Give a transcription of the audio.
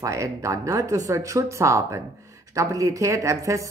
Verändern. Ne? Du sollst Schutz haben. Stabilität, ein festes